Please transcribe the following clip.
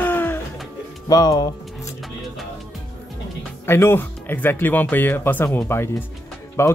Wow. I know exactly one person who will buy this. But